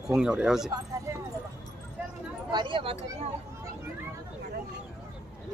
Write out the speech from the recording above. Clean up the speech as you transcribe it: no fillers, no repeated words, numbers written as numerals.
ꯈꯣꯡ ꯌꯧꯔꯛꯑꯦ ꯍꯧꯖꯤꯛ꯫